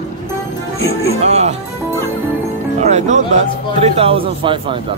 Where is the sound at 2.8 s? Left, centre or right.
Right.